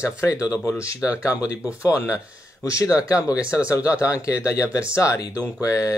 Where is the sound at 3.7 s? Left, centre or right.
Left.